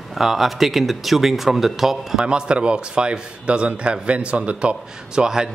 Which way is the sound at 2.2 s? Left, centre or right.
Right.